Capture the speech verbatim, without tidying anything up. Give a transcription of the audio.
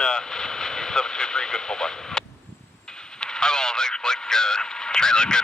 Uh, eight seven two three, good pullback. Hi, well, thanks, Blake. Uh, train look good.